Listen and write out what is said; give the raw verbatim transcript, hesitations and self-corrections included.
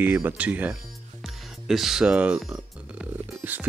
ये बच्ची है। इस इस।